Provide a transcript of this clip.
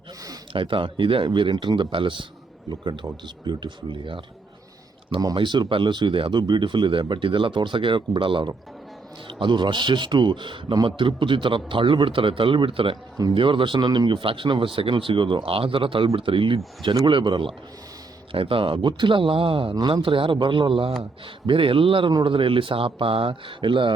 ಆಯಿತಾ? ಇದೆ, we are entering the palace. Look at how this beautiful ಯಾರ್. ನಮ್ಮ ಮೈಸೂರು ಪ್ಯಾಲೇಸು ಇದೆ, ಅದು ಬ್ಯೂಟಿಫುಲ್ ಇದೆ. ಬಟ್ ಇದೆಲ್ಲ ತೋರ್ಸೋಕ್ಕೆ ಬಿಡಲ್ಲ ಅವರು. ಅದು ರಶ್ ಎಷ್ಟು, ನಮ್ಮ ತಿರುಪತಿ ಥರ ತಳ್ಳಿಬಿಡ್ತಾರೆ, ತಳ್ಳಿಬಿಡ್ತಾರೆ. ದೇವರ ದರ್ಶನ ನಿಮಗೆ fraction of a second ಸಿಗೋದು, ಆ ಥರ ತಳ್ಳಿಬಿಡ್ತಾರೆ. ಇಲ್ಲಿ ಜನಗಳೇ ಬರಲ್ಲ, ಆಯಿತಾ? ಗೊತ್ತಿಲ್ಲಲ್ಲ, ನನ್ನಂತರ ಯಾರು ಬರಲ್ಲವಲ್ಲ. ಬೇರೆ ಎಲ್ಲರೂ ನೋಡಿದ್ರೆ ಇಲ್ಲಿ ಸಾಪ ಎಲ್ಲ.